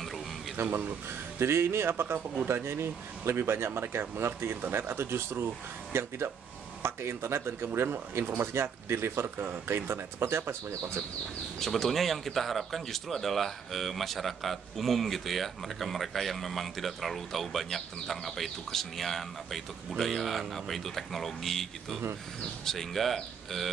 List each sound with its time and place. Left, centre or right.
0.6 s speech: right
5.9 s speech: right
11.6 s speech: centre